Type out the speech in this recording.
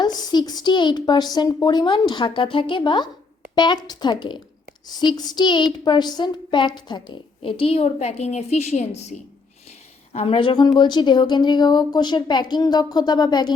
68% পরিমাণ ঢাকা থাকে বা প্যাকড থাকে, 68% প্যাকড থাকে। এটিই ওর প্যাকিং এফিসিয়েন্সি। আমরা যখন বলছি দেহকেন্দ্রিক একক কোষের প্যাকিং দক্ষতা বা প্যাকিং